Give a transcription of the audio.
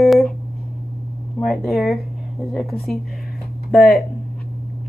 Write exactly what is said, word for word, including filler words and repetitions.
Right there, as you can see. But.